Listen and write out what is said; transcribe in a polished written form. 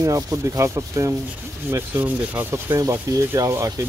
आपको दिखा सकते हैं, हम मैक्सिमम दिखा सकते हैं। बाकी ये कि आप आके।